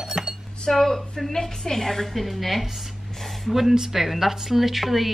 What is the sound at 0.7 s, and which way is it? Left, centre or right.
A woman's voice, centre.